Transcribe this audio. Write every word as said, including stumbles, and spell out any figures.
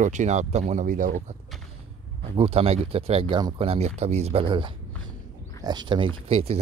Csináltam volna videókat. A guta megütött reggel, amikor nem jött a víz belőle. Este még fél.